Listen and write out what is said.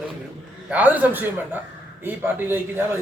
വരും. യാതൊരു സംശയവും വേണ്ട. ഈ പാർട്ടിയിലേക്ക് ഞാൻ.